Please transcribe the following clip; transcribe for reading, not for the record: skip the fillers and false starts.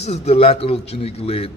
This is the lateral geniculate.